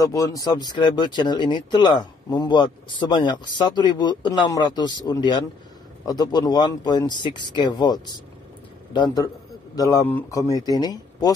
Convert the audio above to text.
Ataupun subscriber channel ini telah membuat sebanyak 1.600 undian ataupun 1.6K votes. Dan dalam community ini, post.